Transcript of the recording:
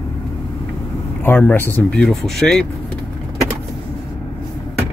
Armrest is in beautiful shape.